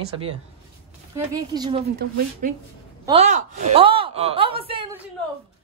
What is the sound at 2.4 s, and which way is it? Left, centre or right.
A woman's voice, right.